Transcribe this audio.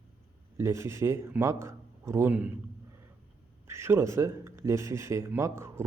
Lefifi makrun. Şurası lefifi makrun.